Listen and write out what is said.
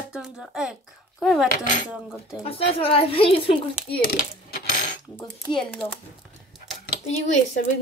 Ecco, come hai fatto a non trovare un coltello? Ma stai sono preso un coltello. Un coltello. Quindi questo.